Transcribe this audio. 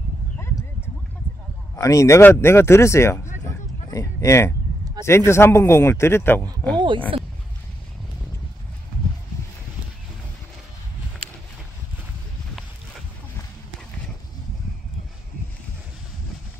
아니, 내가 드렸어요. 예. 세인트 3번 공을 드렸다고. 오, 있어.